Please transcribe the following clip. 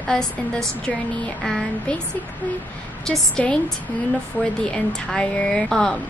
Us in this journey and basically just staying tuned for the entire